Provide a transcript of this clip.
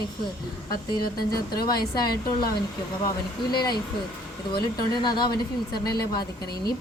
Life 10, 25 എത്രയോ വയസ്സായിട്ടുള്ളൂ അവനിക്കും. അപ്പോൾ അവനിക്കും ഇല്ലേ ലൈഫ്? ഇതുപോലെ ഇട്ടുകൊണ്ടിരുന്നാൽ അത് അവന്റെ ഫ്യൂച്ചറിനല്ലേ ബാധിക്കണേ. ഇനി.